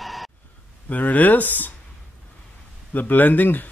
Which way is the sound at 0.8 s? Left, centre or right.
Left.